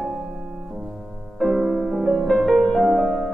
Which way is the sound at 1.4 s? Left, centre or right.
Centre.